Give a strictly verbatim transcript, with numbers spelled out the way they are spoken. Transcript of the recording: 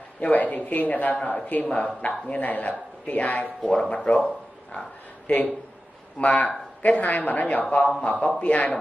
Như vậy thì khi người ta nói, khi mà đặt như này là pê i của động mạch rốn, đó, thì mà cái thai mà nó nhỏ con mà có pê i động.